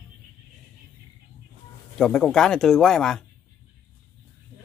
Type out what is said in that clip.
Trời, mấy con cá này tươi quá em à.